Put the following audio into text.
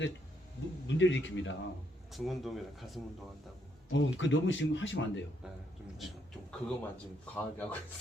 문제를 일으킵니다. 등 운동이랑 가슴 운동 한다고. 그 너무 지금 하시면 안 돼요. 네, 좀 그거만 좀 과하게 하고 있어요.